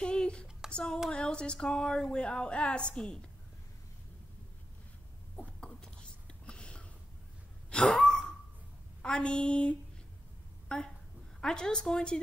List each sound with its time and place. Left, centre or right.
0.0 s a woman's voice: centre
5.6 s whispering: centre
6.4 s a sound: centre
7.9 s gasp: centre
9.0 s a woman's voice: centre